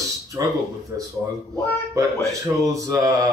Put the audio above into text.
Struggled with this one. What? But chose.